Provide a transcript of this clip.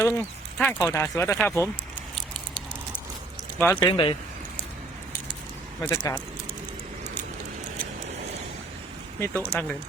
บิ่งทางเข้าหน้าสวนนะครับผม ว่าเป็นไง บรรยากาศ มีโต๊ะนั่งเล่น